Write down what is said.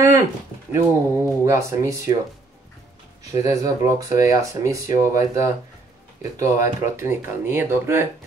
Ja sam mislio 62 bloksove, ja sam mislio ovaj da je to ovaj protivnik, ali nije, dobro je.